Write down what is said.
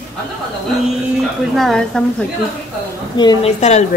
Y pues nada, estamos aquí. Miren, ahí está el alberca.